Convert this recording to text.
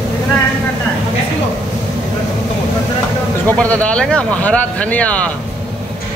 इसको ऊपर से डालेंगे हम हरा धनिया।